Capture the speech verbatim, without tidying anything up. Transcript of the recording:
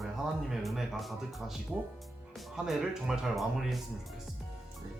하나님의 은혜가 가득하시고 한 해를 정말 잘 마무리했으면 좋겠습니다. 네.